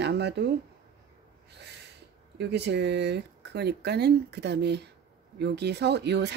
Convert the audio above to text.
아마도 여기 제일 그거니까는 그 다음에 여기서 요.